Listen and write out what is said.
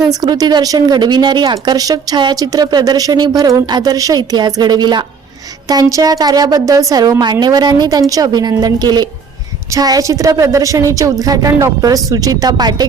संस्कृती दर्शन घडविणारी आकर्षक छायाचित्र प्रदर्शनी भरवून आदर्श इतिहास घडविला. त्यांच्या या कार्याबद्दल सर्व मान्यवरांनी त्यांचे अभिनंदन केले. छायाचित्र प्रदर्शनीचे उद्घाटन डॉक्टर सुचिता पाटेकर.